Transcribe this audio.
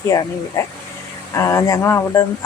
ഇവിടെ. ഞങ്ങൾ അവിടെ.